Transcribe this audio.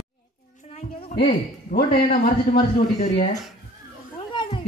ஏய், ரோட்டை ஏன்டா மறைச்சிட்டு மறைச்சிட்டு ஓட்டிட்டு வரியா?